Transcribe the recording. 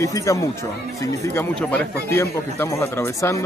Significa mucho para estos tiempos que estamos atravesando.